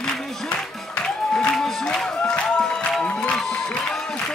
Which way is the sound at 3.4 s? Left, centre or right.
Centre.